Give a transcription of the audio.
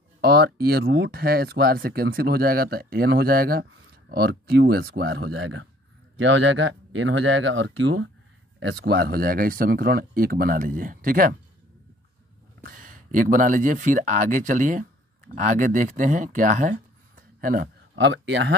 और ये रूट है, स्क्वायर से कैंसिल हो जाएगा तो एन हो जाएगा और क्यू स्क्वायर हो जाएगा। क्या हो जाएगा, एन हो जाएगा और क्यू स्क्वायर हो जाएगा। इस समीकरण एक बना लीजिए, ठीक है, एक बना लीजिए। फिर आगे चलिए, आगे देखते हैं क्या है, है ना। अब यहाँ।